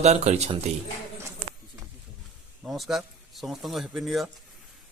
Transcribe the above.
ପ୍ରଦାନ କରିଛନ୍ତି। ନମସ୍କାର ସମସ୍ତଙ୍କୁ, happy new year.